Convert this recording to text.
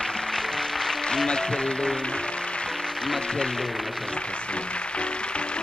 Ma che luna, ma che luna c'è stasera.